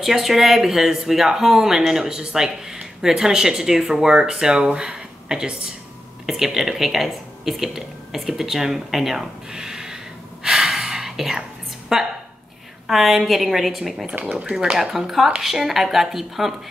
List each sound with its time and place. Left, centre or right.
0.0 s speech: centre
10.4 s gasp: centre
11.9 s a woman's voice: centre
14.5 s a woman's voice: centre